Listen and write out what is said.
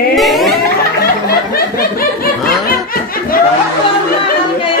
Kaya.